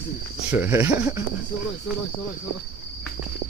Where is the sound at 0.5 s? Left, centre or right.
Centre.